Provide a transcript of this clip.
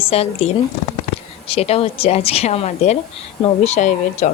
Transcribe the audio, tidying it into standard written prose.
Special দিন, সেটা হচ্ছে আজকে আমাদের নবী সাহেবের।